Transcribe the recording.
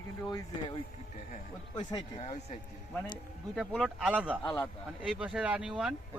কিন্তু ওই যে ওই হ্যাঁ, ওই সাইডে। হ্যাঁ, ওই সাইডে। মানে দুইটা প্লট আলাদা আলাদা। মানে এই পাশে রানি ওয়ান।